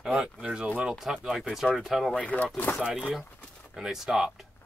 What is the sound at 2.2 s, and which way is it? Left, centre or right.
Speech, left.